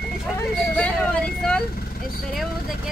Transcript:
Bueno, Marisol, esperemos de que